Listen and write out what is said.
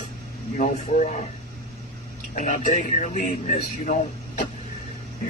You know, and I'm taking your lead, miss, you know.